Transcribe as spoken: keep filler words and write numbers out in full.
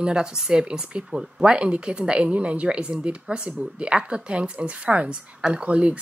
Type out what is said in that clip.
In order to serve his people. While indicating that a new Nigeria is indeed possible, the actor thanked his fans and colleagues.